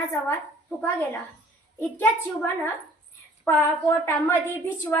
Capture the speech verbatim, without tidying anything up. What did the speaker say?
वाद फुका गेला. इतक्यात शिवबानं प- पोटामध्ये भिशवा.